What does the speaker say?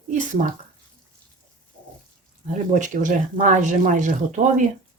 І смак. Грибочки вже майже-майже готові.